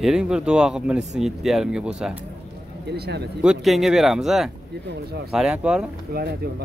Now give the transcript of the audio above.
Bering bir duo qilib minishsin 7,5 ga bo'lsa. Kelishamiz. O'tganga beramiz, a? Telefon qilishaversin. Variant bormi? Variant yo'q.